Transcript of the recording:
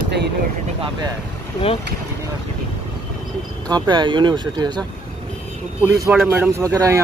University कहाँ पे है? यूनिवर्सिटी कहाँ पे है यूनिवर्सिटी ऐसा? तो पुलिस वाले मैडम्स वगैरह यहाँ।